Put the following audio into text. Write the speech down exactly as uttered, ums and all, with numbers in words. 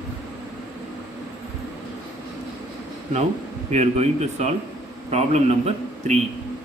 Now we are going to solve problem number three.